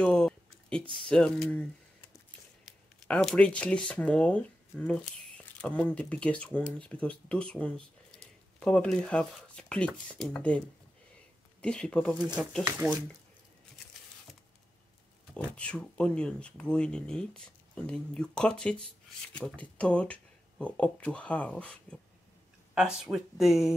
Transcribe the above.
It's averagely small, not among the biggest ones, because those ones probably have splits in them. This will probably have just one or two onions growing in it, and then you cut it about a third or up to half. As with the